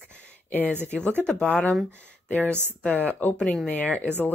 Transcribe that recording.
is if you look at the bottom, there's the opening there is a